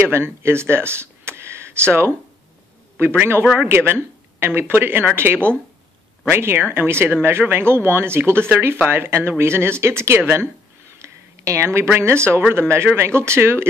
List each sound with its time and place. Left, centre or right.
0.1 s speech: right
11.0 s a sound: right
12.5 s speech: right